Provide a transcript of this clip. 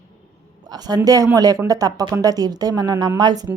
సందేహము లేకుండా తప్పకుండా తీరుతాయి. మనం నమ్మాల్సింది.